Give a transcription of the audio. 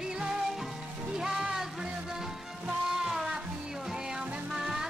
Lay. He has risen, for I feel him in my